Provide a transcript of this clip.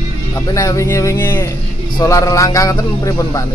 Tapi nek wingi-wingi solar langka ngoten pripun, Pak?